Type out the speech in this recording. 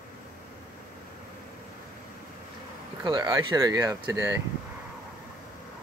What color eyeshadow you have today?